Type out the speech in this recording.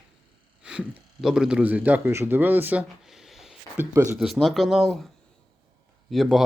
Добре, друзі, дякую, що дивилися. Підписуйтесь на канал. Є багато.